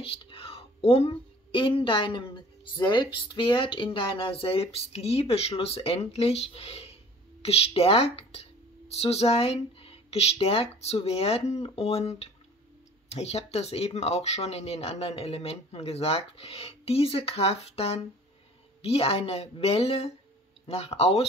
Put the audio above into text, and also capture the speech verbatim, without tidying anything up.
Um in deinem Selbstwert, in deiner Selbstliebe schlussendlich gestärkt zu sein, gestärkt zu werden. Und ich habe das eben auch schon in den anderen Elementen gesagt, diese Kraft dann wie eine Welle nach außen.